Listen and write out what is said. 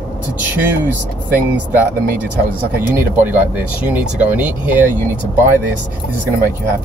To choose things that the media tells us, okay, you need a body like this, you need to go and eat here, you need to buy this, this is going to make you happy.